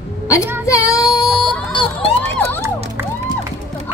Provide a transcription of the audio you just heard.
안녕하세요.